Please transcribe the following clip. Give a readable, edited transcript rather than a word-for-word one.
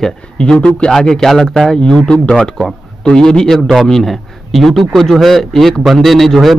है। यूट्यूब के आगे क्या लगता है, youtube.com, तो ये भी एक डोमेन है। यूट्यूब को जो है एक बंदे ने जो है